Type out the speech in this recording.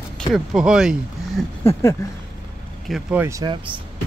Good boy. Good boy, Sheps.